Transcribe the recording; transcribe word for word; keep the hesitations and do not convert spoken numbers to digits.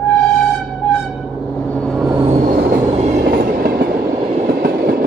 (no speech)